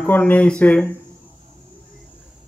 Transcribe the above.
କଣ ନେଇ ସେ।